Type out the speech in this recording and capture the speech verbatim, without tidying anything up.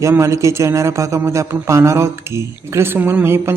या मालिकेच्या येणाऱ्या भागामध्ये आपण पाहणार आहोत की इकडे सुमन मही पण.